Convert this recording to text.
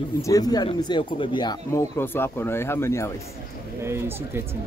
Nti efi hanom sɛ ɛkɔ baabi a mo korɔ so akɔ no, ɛyɛ how many hours? Ɛyɛ 30.